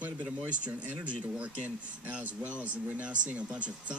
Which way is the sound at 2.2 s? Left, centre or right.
Right.